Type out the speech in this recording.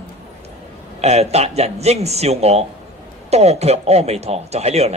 達人應笑我，多卻阿彌陀，就喺呢度嚟。